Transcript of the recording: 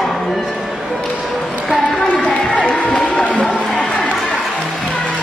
在他们在太极拳的。